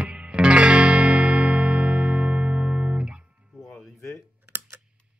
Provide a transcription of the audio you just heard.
Pour arriver.